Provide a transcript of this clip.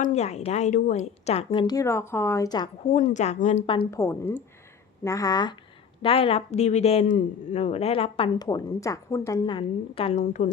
อนใหญ่ได้ด้วย จากเงินที่รอคอยจากหุ้นจากเงินปันผล นะคะ ได้รับ dividend ได้รับปันผลจากหุ้นนั้นๆ การลงทุน